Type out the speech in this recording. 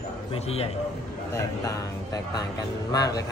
เวทีใหญ่ แตกต่างกันมากเลยครับ